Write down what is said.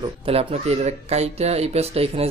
তাহলে আপনাকে এটা কাইটা এই পেজটা এখানে।